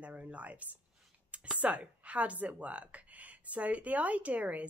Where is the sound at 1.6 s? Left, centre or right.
Right.